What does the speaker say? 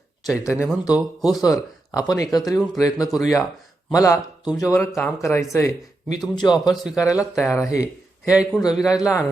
चैतन्य म्हणतो, हो सर, आपण एकत्र येऊन प्रयत्न करूया. मला तुमच्याबरोबर काम करायचं आहे. मी तुमची ऑफर स्वीकारायला तयार आहे. हे ऐकून रविराजला आनंद.